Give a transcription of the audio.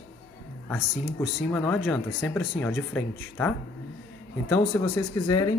Assim por cima não adianta, sempre assim, ó, de frente, tá? Então, se vocês quiserem,